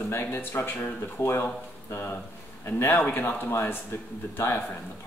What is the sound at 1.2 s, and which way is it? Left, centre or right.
Speech, left.